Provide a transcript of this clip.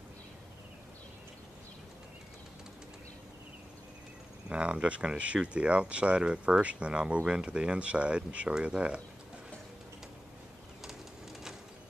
Now I'm just going to shoot the outside of it first, and then I'll move into the inside and show you that.